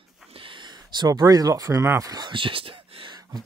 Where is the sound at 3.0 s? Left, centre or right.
Right.